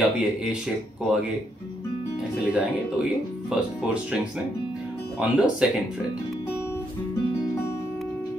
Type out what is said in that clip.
आप ये A shape को आगे ऐसे ले जाएंगे तो ये first four strings में on the second fret.